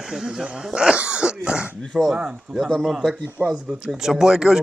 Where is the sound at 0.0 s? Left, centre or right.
Centre.